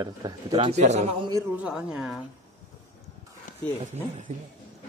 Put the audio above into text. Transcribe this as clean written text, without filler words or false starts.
Udah ditransfer. Sama Om Irul soalnya. Piye?